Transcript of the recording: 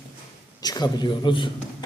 Çıkabiliyoruz.